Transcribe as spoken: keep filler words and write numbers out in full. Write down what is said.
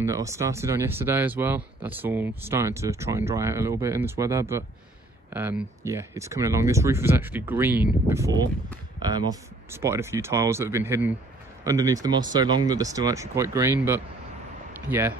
That I started on yesterday as well. That's all starting to try and dry out a little bit in this weather, but um, yeah, it's coming along. This roof was actually green before. Um, I've spotted a few tiles that have been hidden underneath the moss so long that they're still actually quite green, but yeah,